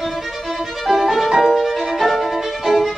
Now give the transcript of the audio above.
(no speech)